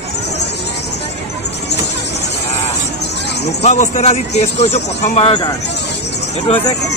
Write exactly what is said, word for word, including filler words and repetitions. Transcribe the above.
নোখোৱা বস্তু এটা আজি টেষ্ট কৰিছোঁ প্ৰথমবাৰৰ কাৰণে। এইটো হৈছে।